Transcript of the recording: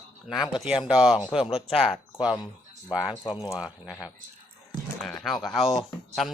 น้ำกระเทียมดองเพิ่มรสชาติความหวานความนัวนะครับ เฮาก็เอาซ้ำ